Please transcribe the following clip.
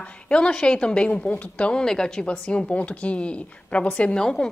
Eu não achei também um ponto tão negativo assim, um ponto que para você não comprar.